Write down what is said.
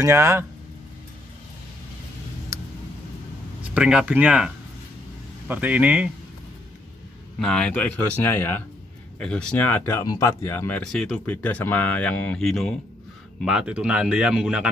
Spring kabinnya seperti ini. Nah, itu exhaustnya ya. Exhaustnya ada 4 ya. Mercy itu beda sama yang Hino. 4 itu. Nah, dia menggunakan